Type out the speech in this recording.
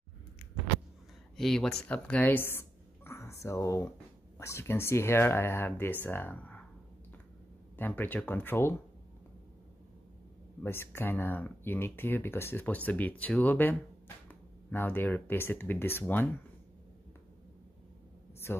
Hey, what's up guys? So as you can see here, I have this temperature control, but it's kind of unique to you because it's supposed to be two of them. Now they replace it with this one. So